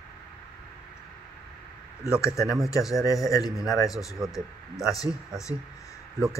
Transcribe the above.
Lo que tenemos que hacer es eliminar a esos hijos de... Así, así. Lo que